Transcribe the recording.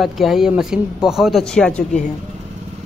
बात क्या है, ये मशीन बहुत अच्छी आ चुकी है।